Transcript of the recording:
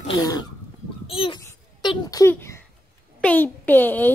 You stinky baby.